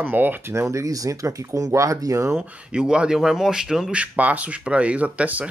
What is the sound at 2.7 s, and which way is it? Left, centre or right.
Speech, centre.